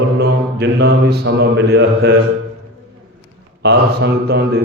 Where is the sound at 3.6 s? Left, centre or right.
Right.